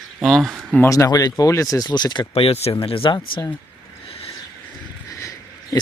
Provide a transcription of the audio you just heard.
О, можно гулять по улице и слушать, как поет сигнализация.